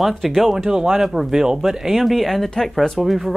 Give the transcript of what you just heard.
Month to go until the lineup reveal, but AMD and the tech press will be providing